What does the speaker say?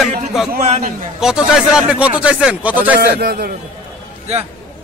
কত চাইছেন আপনি? কত চাইছেন? কত চাইছেন?